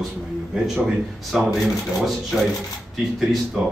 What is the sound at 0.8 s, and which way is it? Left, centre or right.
Speech, centre.